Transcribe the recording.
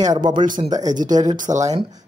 Air bubbles in the agitated saline.